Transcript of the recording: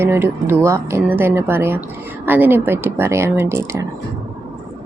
അതിനൊരു ദുആ എന്ന് തന്നെ പറയാം. അതിനെപ്പറ്റി പറയാൻ വേണ്ടിയിട്ടാണ്.